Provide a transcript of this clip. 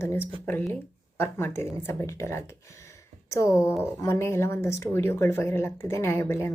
News ಪೇಪರಲ್ಲಿ work ಮಾಡ್ತಿದ್ದೀನಿ ಸಬ್ editor ಆಗಿ. ಸೊ ಮೊನ್ನೆ ಎಲ್ಲ ಒಂದಷ್ಟು ವೀಡಿಯೋಗಳು ವೈರಲ್ ಆಗ್ತಿದೆ ನ್ಯಾಯಬೆಲೆ.